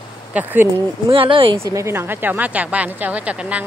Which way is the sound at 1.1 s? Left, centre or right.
Right.